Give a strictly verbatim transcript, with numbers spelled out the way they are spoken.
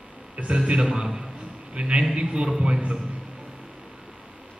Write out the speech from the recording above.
S L സിയുടെ mark ninety four point.